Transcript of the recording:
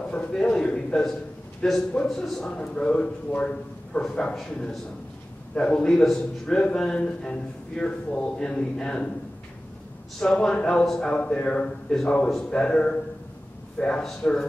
For failure, because this puts us on a road toward perfectionism that will leave us driven and fearful in the end. Someone else out there is always better, faster,